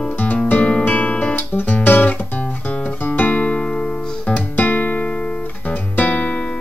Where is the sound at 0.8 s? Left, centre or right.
Left.